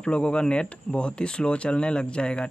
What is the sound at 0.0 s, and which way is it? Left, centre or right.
Speech, left.